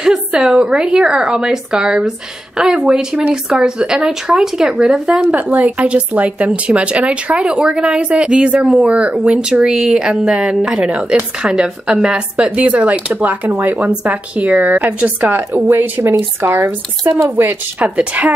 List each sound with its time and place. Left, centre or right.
0.0 s a woman's voice: centre
5.3 s speech: right
11.4 s speech: centre
15.0 s speech: right
17.7 s speech: right